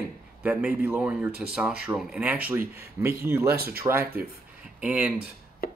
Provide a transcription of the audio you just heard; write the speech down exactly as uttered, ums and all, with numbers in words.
That may be lowering your testosterone and actually making you less attractive. And